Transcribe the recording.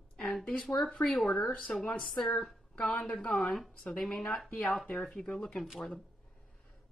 And these were pre-order, so once they're gone, they're gone. So they may not be out there if you go looking for them.